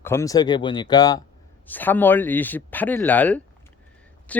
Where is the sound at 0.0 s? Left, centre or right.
Centre.